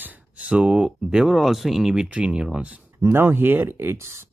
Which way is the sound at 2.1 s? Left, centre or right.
Centre.